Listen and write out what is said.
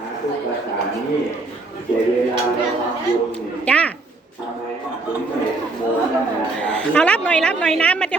ทุกภาษานี้แต่เวลาเราทำบุญเนี่ย จ้า ทำไมถึงไม่โมทนา เอารับหน่อยรับหน่อยน้ำมันจะ